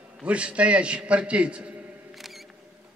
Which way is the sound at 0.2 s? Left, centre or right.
Right.